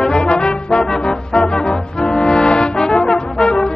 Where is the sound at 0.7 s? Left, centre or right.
Centre.